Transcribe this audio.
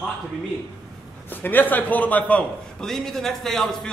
Hot to be me. And yes, I pulled up my phone. Believe me, the next day I was feeling.